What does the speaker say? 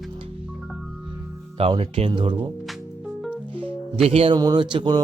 টাউনের ট্রেন ধরবো। দেখে যেন মনে হচ্ছে কোনো